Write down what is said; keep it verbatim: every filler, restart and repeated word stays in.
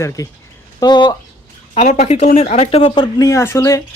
আর কি। তো আমার পাখির কলোনির আরেকটা ব্যাপার নিয়ে আসলে।